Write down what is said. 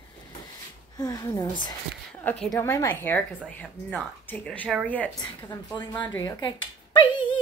Who knows? Okay, don't mind my hair because I have not taken a shower yet because I'm folding laundry. Okay, bye!